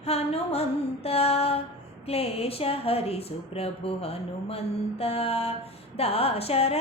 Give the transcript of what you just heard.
ಹನುಮಂತ, ಕ್ಲೇಶ ಹರಿಸು ಪ್ರಭು ಹನುಮಂತ. ದಾಶರ.